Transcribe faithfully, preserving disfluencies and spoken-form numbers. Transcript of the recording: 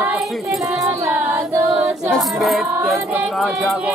जला दो।